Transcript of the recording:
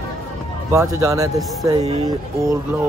بعد چ جانا ہے تے صحیح اولڈ لاہور۔